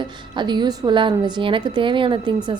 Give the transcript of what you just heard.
அது யூஸ்ஃபுல்லாக இருந்துச்சு. எனக்கு தேவையான திங்ஸஸ்.